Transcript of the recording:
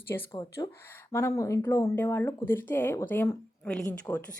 చేసుకోవచ్చు. మనము ఇంట్లో ఉండేవాళ్ళు కుదిరితే ఉదయం వెలిగించుకోవచ్చు.